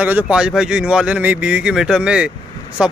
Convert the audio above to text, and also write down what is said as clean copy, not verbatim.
जो पांच भाई जो इन्वॉल्व है ना मेरी बीवी के मैटर में, सब।